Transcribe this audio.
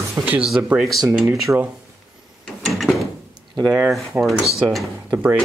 Which is the brakes in the neutral there, or just the brake.